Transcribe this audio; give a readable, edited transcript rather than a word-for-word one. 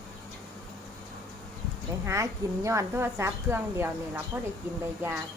ได้หากินย้อนโทรศัพท์เครื่องเดียวนี่ล่ะพอได้กินได้ยา